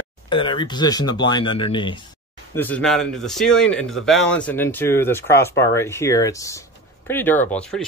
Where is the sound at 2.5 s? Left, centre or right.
Centre.